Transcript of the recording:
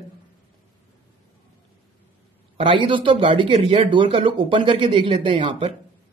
और आइए दोस्तों अब गाड़ी के रियर डोर का लुक ओपन करके देख लेते हैं यहाँ पर।